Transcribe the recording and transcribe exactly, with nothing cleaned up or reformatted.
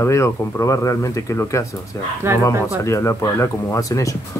Ver o comprobar realmente qué es lo que hace. O sea, no vamos Claro, tal cual. a salir a hablar por hablar como hacen ellos.